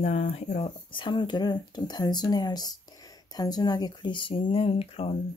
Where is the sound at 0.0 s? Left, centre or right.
Left.